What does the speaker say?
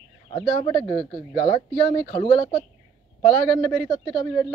අද අපට ගලක් තියා මේ කළු ගලක්වත් පලා ගන්න බැරි තත්ත්වයට අපි වැටිලා.